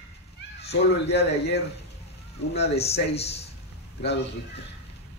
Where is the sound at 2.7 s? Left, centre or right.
Centre.